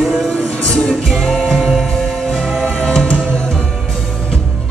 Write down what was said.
Together.